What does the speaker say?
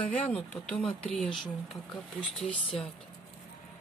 Завянут, потом отрежу, пока пусть висят.